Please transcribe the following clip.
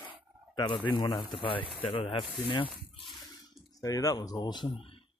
That I didn't want to have to pay, that I'd have to now. So yeah, that was awesome.